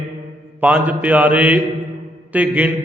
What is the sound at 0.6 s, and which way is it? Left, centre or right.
Mantra, centre.